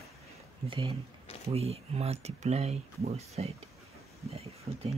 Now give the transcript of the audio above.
Then we multiply both sides by 49.